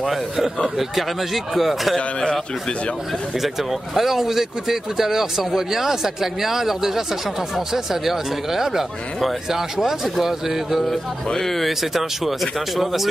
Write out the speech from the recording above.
Ouais. Le carré magique, quoi. Le carré magique, le plaisir. Exactement. Alors, on vous a écouté tout à l'heure, ça envoie bien, ça claque bien. Alors déjà, ça chante en français, ça c'est agréable. Ouais. C'est un choix, c'est quoi? Oui, c'était un choix. C'était un choix parce